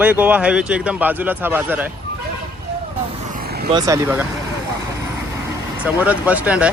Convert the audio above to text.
मुंबई गोवा हायवेच्या एकदम बाजूलाच हा बाजार आहे. बस आली बघा, समोरच बस स्टँड आहे.